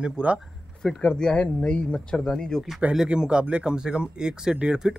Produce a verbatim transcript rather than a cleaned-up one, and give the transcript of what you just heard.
पूरा फिट कर दिया है नई मच्छरदानी, जो कि पहले के मुकाबले कम से कम एक से डेढ़ फीट।